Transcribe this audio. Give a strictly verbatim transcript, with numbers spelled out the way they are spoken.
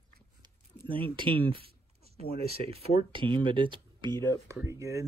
nineteen, what did I say, fourteen, but it's beat up pretty good.